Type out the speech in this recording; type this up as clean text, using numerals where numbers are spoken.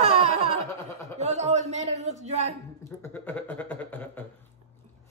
You was always mad that it looks dry.